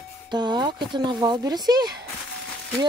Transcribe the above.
Так, это на Вайлдберрисе.